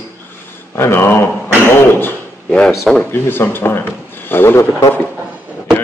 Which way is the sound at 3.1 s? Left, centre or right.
Left.